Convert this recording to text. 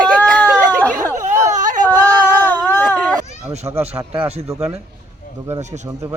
আমি সকাল 7টায় আসি দোকানে। দোকানে আজকে শুনতে পাই।